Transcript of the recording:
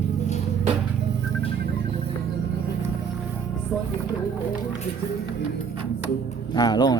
ลง.